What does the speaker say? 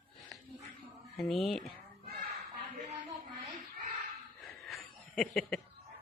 อันนี้